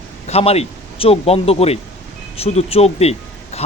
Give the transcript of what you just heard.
খামারি চোখ বন্ধ করে শুধু চোখ দিয়ে।